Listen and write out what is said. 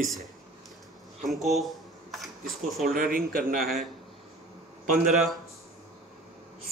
है। हमको इसको सोल्डरिंग करना है 15।